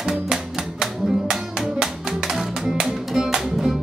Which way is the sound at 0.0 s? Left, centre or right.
Centre.